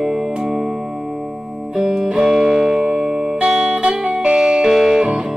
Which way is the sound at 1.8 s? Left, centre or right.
Centre.